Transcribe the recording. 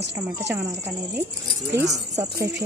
అవసరం అంటే ఛానల్కి అనేది ప్లీజ్ సబ్స్క్రైబ్.